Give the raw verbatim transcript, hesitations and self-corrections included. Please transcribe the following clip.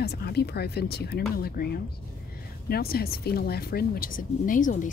Has ibuprofen, two hundred milligrams. It also has phenylephrine, which is a nasal